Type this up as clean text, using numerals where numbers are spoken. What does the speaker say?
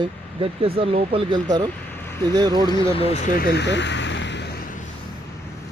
ఘట్కేసర్ లోపలికి వెళ్తారు. ఇదే రోడ్ మీద స్ట్రైట్ వెళ్తే.